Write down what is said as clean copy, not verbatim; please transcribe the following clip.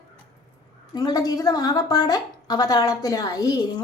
നിങ്ങളുടെ ജീവിതം ആകപ്പാടെ അവതാളത്തിലായി.